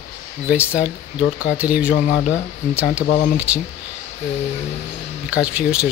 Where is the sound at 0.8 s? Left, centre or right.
Left.